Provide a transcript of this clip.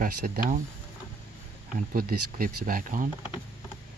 Press it down and put these clips back on.